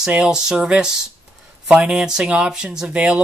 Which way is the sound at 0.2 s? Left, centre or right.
Centre.